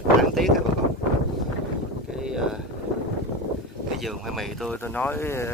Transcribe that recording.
Đáng tiếc các bà con. Cái vườn khoai mì tôi nói.